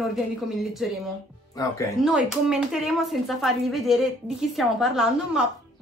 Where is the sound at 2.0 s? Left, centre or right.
Centre.